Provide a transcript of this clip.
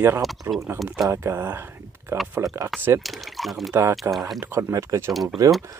Yarap ru nakamta ka folic acid nakamta ka khot met ka jong briu.